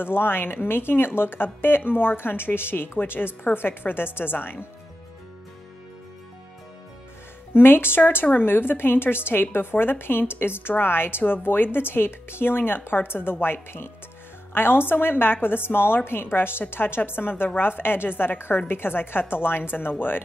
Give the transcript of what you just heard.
The line, making it look a bit more country chic, which is perfect for this design. Make sure to remove the painter's tape before the paint is dry to avoid the tape peeling up parts of the white paint. I also went back with a smaller paintbrush to touch up some of the rough edges that occurred because I cut the lines in the wood.